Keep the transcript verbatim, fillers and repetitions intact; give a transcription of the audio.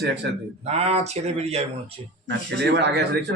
একসাথে। না, ছেলে বেরিয়ে যাবে মনে হচ্ছে। না, ছেলে এবার আগে আছে, দেখছো।